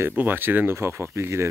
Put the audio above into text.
Bu bahçeden de ufak ufak bilgiler.